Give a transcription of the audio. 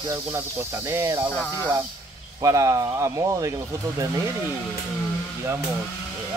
Alguna costanera, algo así, va, para a modo de que nosotros venir y digamos,